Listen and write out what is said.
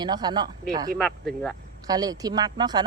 เนาะค่ะเนาะ เลขที่มักตัวนี้ล่ะ ค่ะ เลขที่มักเนาะค่ะ